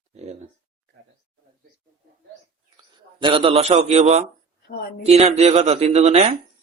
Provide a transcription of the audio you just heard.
ঠিক আছে। দেখো তো লসাগু কি হবো? 3 আর 2 কত? 3 দুগুণে।